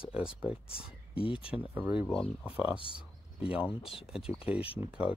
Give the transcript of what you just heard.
Aspects, each and every one of us, beyond education, culture.